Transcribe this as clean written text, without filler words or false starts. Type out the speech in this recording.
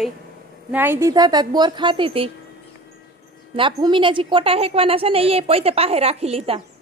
નાઈ દીધા તા, બોર ખાતી હતી. ના, ભૂમિને જે કોટા હેકવાના છે ને એ પોતે પાસે રાખી લીધા.